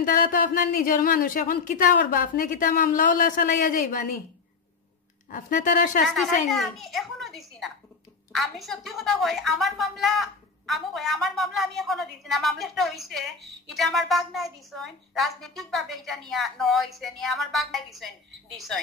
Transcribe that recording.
তারা তো আপনার নিজর মানুষ, এখন কিতা করবা? আপনে কিতা মামলা ওলা চালাইয়া যাইবা নি? আপনে তারার শাস্তি চাইন নি? আমি এখনো দিছি না। আমি সত্যি কথা কই, আমার মামলা, আমি কই, আমার মামলা আমি এখনো দিছি না। মামলা একটা হইছে, এটা আমার বাগনায় দিছইন, রাজনৈতিক ভাবে এটা নিয়া নেওয়া হইছে, নিয়া আমার বাগনায় দিছইন।